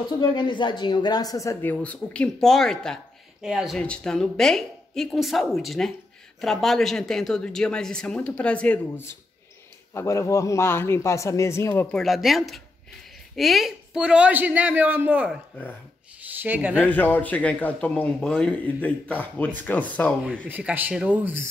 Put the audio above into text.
Tudo organizadinho, graças a Deus. O que importa é a gente estando bem e com saúde, né? Trabalho a gente tem todo dia, mas isso é muito prazeroso. Agora eu vou arrumar, limpar essa mesinha, eu vou pôr lá dentro. E por hoje, né, meu amor? É. Chega, né? Vejo a hora de chegar em casa, tomar um banho e deitar. Vou descansar hoje. E ficar cheiroso.